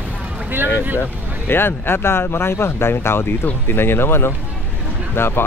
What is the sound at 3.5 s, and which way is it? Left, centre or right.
Speech, left.